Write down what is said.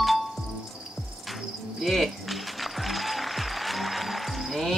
เย่ นี่